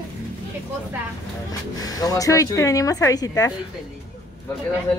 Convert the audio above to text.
¿Qué cosa? Chuy, te venimos a visitar. Estoy feliz. ¿Por qué no?